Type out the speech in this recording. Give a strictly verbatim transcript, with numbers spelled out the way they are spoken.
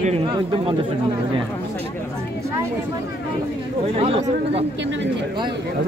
एकदम कन्जेस्टेड हुन्छ त्यहाँ।